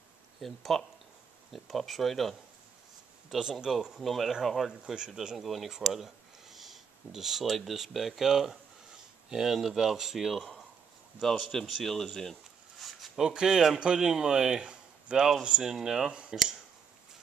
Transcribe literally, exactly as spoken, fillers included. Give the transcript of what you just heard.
And pop. It pops right on. It doesn't go, no matter how hard you push, it doesn't go any farther. Just slide this back out, and the valve seal, valve stem seal is in. Okay, I'm putting my valves in now.